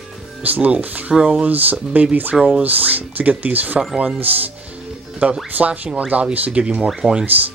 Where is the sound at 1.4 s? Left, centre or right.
Right.